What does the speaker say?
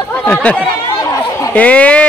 ए।